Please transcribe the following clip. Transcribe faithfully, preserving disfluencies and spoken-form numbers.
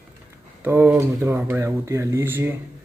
તો મિત્રો, આપણે આવું ત્યાં લઈએ છીએ.